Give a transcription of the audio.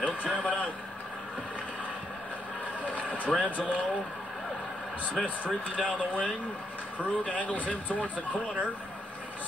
He'll jam it out. Pietrangelo. Smith streaking down the wing. Krug angles him towards the corner.